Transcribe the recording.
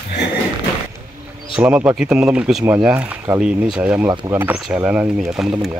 Selamat pagi teman-temanku semuanya. Kali ini saya melakukan perjalanan ini ya teman-teman ya.